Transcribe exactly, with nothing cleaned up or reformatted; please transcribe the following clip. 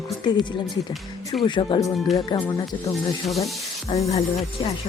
ঘুরতে গেছিলাম সেটা। শুভ সকাল বন্ধুরা, কেমন আছো তোমরা সবাই? আমি ভালো আছি, আশা।